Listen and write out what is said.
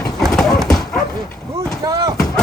Goed zo.